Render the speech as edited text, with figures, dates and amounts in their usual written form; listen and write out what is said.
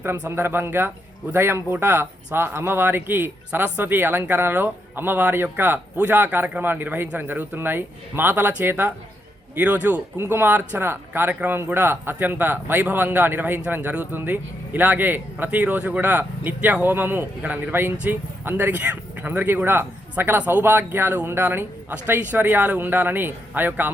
సందర్భంగా ఉదయం పూట అమ్మవారికి సరస్వతి అలంకరణలో అమ్మవారి యొక్క పూజా కార్యక్రమాలు నిర్వహించడం జరుగుతున్నాయి. మాతల చేత ఈరోజు కుంకుమార్చన కార్యక్రమం కూడా అత్యంత వైభవంగా నిర్వహించడం జరుగుతుంది. ఇలాగే ప్రతిరోజు కూడా నిత్య హోమము ఇక్కడ నిర్వహించి అందరికీ కూడా సకల సౌభాగ్యాలు ఉండాలని, అష్టైశ్వర్యాలు ఉండాలని ఆ యొక్క.